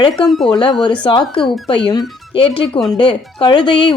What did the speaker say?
வழக்கம் போல ஒரு சாக்கு உப்பையும் ஏற்றிக்கொண்டு கழுதையை.